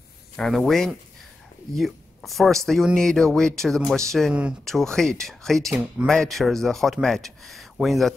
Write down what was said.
And when you first you need to wait the machine to heating match the Hotmat. When the